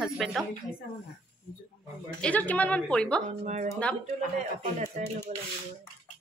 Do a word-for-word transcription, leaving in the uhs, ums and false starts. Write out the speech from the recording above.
হাজবেণ্ডক। এইযোৰ কিমানমান পৰিব দাম? সেইটো ল'লে অকল এটাই ল'ব লাগিব।